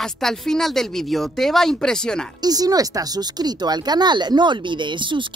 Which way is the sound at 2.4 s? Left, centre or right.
Right.